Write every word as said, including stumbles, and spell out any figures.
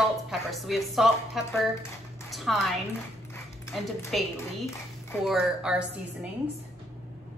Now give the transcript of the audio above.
Salt, pepper. So we have salt, pepper, thyme, and a bay leaf for our seasonings.